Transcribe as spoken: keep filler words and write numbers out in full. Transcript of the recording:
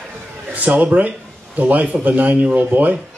Celebrate the life of a nine-year-old boy.